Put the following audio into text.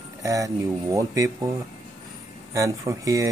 Add new wallpaper, and from here